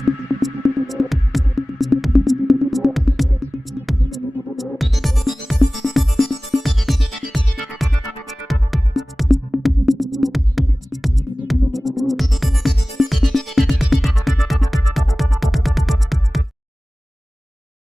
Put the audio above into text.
(no speech)